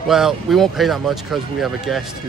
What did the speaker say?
Well, we won't pay that much because we have a guest who